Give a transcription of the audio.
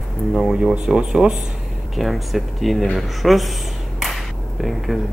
Naujosiosios. Kem 7 viršus.